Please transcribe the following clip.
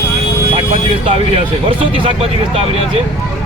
શાકભાજી વેચતા આવી રહ્યા છે, વર્ષોથી શાકભાજી વેચતા આવી રહ્યા છે.